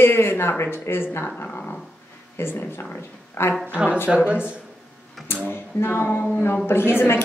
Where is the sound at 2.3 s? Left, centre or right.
Left.